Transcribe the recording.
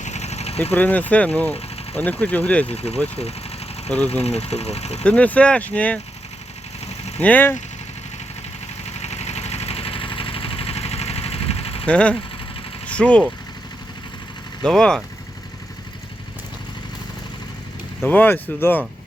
І принесе, ну, а не хоче в грязі, ти бачив? Розумний собака. Ти несеш, ні? Ні? А? Що? Давай. Давай сюди.